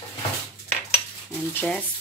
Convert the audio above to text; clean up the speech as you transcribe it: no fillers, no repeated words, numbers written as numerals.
And just